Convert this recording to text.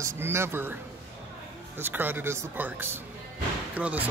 It's never as crowded as the parks. Look at all this.